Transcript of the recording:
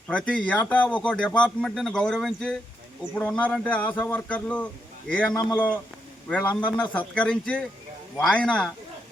ప్రతి ఏటా ఒక్కో డిపార్ట్మెంట్ని గౌరవించి ఇప్పుడు ఉన్నారంటే ఆశా వర్కర్లు, ఏఎన్ఎంలు వీళ్ళందరినీ సత్కరించి ఆయన.